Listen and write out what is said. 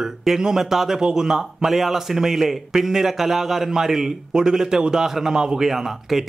എങ്ങുമെത്താതെ പോകുന്ന മലയാള സിനിമയിലെ പിൻനിര കലാകാരന്മാരിൽ ഒടുവിലത്തെ ഉദാഹരണമാവുകയാണ് കെ.